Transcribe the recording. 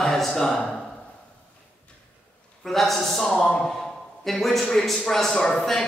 Has done. For that's a song in which we express our thanks.